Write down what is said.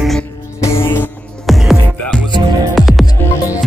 You think that was cool?